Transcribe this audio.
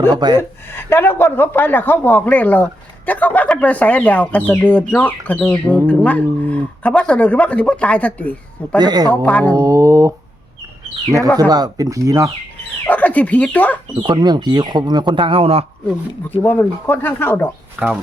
เขาไป แล้วคนเขาไปแล้วเขาบอกเลขเราแต่เขาว่ากันไปใส่แล้วก็สะดืดเนาะก็สะดืดขึ้นมา คำว่าสะดืดขึ้นมาก็สิบ่ตายทันทีไปนำเขาปานนั้น โอ้แม่ก็คิดว่าเป็นผีเนาะ เออก็สิผีตัว คนเมืองผีคนเป็นคนทางเฮาเนาะ เออสิว่ามันคนทางเข้าดอก ครับ